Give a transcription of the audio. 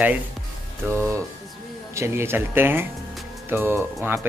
Guys तो चलिए चलते हैं। तो वहाँ पे।